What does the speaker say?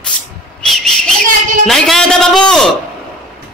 नहीं खाया था बाबू।